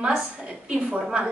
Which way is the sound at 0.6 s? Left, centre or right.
Right.